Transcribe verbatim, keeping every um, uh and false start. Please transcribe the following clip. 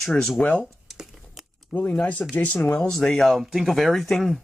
As well. Really nice of Jason Wells. They um, think of everything.